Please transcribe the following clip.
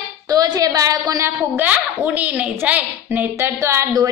તો જ એ બાળકોના ફુગ્ગા ઉડી નહીં જાય, નહીતર તો આ દોરી.